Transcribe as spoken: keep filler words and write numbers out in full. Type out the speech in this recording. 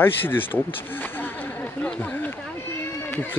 Huisje er stond.